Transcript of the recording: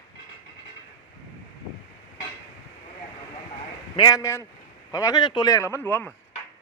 แมนแมนข่อยว่าคือจังตัวแรกแล้วมันรวมอะ